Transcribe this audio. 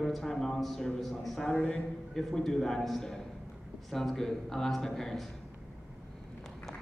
Go to Time Mountain service on Saturday if we do that instead. Sounds good. I'll ask my parents.